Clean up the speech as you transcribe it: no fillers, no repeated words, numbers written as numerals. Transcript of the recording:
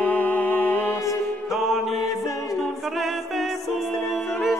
Carnibus non carebe.